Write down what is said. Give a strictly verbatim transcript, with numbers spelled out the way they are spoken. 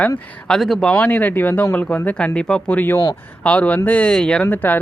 அதுக்கு பவானி ரெட்டி வந்து உங்களுக்கு வந்து கண்டிப்பாக புரியும், அவர் வந்து இறந்துட்டார்.